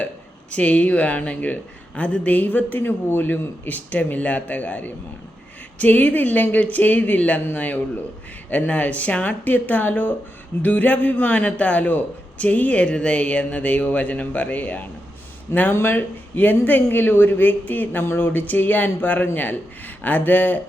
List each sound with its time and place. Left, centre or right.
0.5 s a man's voice: centre